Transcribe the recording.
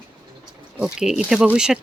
Okay, इथे बघू शकता.